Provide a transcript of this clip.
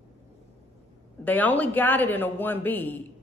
They only got it in a 1B.